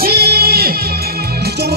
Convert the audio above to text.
이쪽으로.